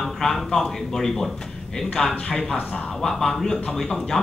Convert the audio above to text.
างครั้งต้องเห็นบริบท เห็นการใช้ภาษาว่าบางเรื่องทำไมต้องย้ำ